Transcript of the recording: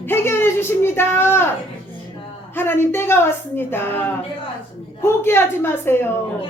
해결해 주십니다. 하나님 때가 왔습니다. 포기하지 마세요.